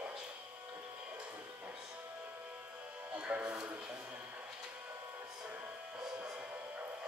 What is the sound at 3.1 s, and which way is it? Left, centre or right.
Music, right.